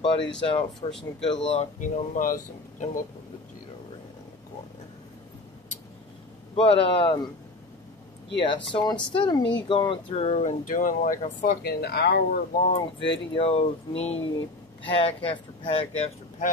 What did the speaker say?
Buddies out for some good luck, you know, Mazda, and we'll put Vegeta over here in the corner. But, yeah, so instead of me going through and doing like a fucking hour-long video of me pack after pack after pack,